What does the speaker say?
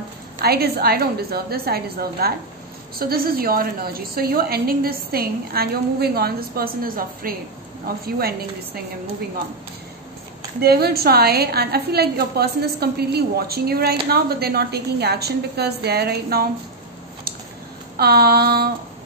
I don't deserve this, I deserve that. So this is your energy. So you're ending this thing and you're moving on. This person is afraid of you ending this thing and moving on. They will try, and I feel like your person is completely watching you right now, but they're not taking action because they're right now